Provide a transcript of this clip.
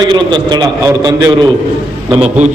ಆಗಿರುವಂತಹ ಸ್ಥಳ. ಅವರ ತಂದೆಯವರು ನಮ್ಮ ಪೂಜ್ಯ.